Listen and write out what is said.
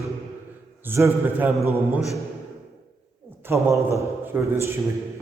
Zövqlə təmir olunmuş. Tavanı da gördüyünüz kimi.